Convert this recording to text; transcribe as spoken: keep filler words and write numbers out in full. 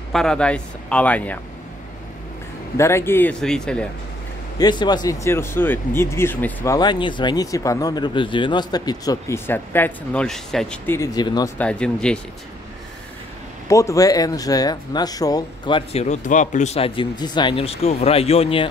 Парадайз Алания. Дорогие зрители, если вас интересует недвижимость в Алании, звоните по номеру плюс девяносто пятьсот пятьдесят пять ноль шестьдесят четыре девяносто один десять. Под вэ эн жэ нашел квартиру два плюс один дизайнерскую в районе.